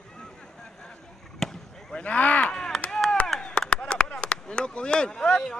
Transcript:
Buena. Bien, loco, bien.